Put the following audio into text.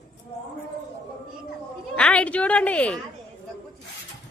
ఇటు చూడండి.